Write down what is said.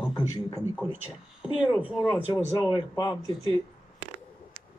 Proroka Živka Nikolića. Miru Furlan ćemo zauvek pamtiti.